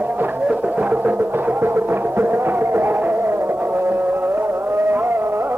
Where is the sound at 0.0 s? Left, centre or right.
Right.